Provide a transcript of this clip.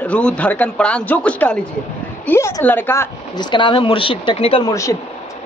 रूह, धड़कन, प्राण, जो कुछ कह लीजिए। ये लड़का जिसका नाम है मुर्शिद, टेक्निकल मुर्शिद।